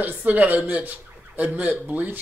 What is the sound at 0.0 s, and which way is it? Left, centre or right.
Speech, right.